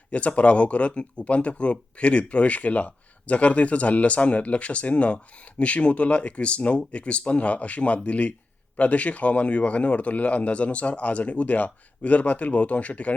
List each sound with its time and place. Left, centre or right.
0.1 s speech: left